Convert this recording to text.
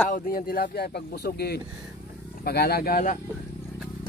Tao din yung tilapia, pagbusog eh. Pagala-gala.